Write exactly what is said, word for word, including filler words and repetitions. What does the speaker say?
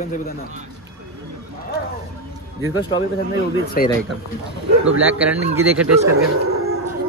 जिसको स्ट्रॉबेरी पसंद है वो भी सही रहेगा। तो ब्लैक करंट इनकी देखे टेस्ट करके।